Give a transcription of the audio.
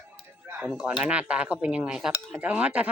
ชมก่อนว่าหน้าตาเขาเป็นยังไงครับอาจารย์จะ